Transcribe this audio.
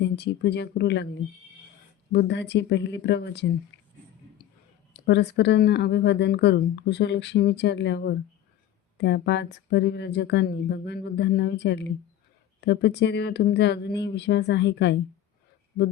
त्यांची पूजा करू लागले. बुद्धाचे पहिले प्रवचन. परस्परांना अभिवादन करून कुशलक्षेम विचारल्यावर त्या पाच परिव्राजकांनी भगवान बुद्धांना विचारले, तपश्चर्येवर तुमचा अजूनही विश्वास आहे काय?